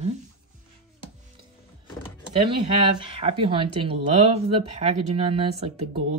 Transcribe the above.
Then we have Happy Haunting. Love the packaging on this, like the gold.